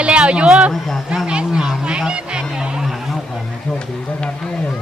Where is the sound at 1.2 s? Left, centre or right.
Right.